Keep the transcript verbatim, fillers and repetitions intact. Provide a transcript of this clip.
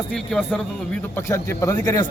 असतील किंवा सर्व विविध पक्षांचे पदाधिकारी असतील.